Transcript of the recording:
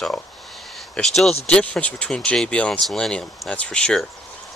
So there still is a difference between JBL and Silentium, that's for sure.